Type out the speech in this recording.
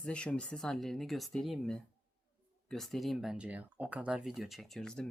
Size şömizsiz hallerini göstereyim mi? Göstereyim bence ya. O kadar video çekiyoruz, değil mi?